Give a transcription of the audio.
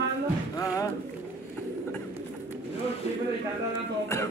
Ha.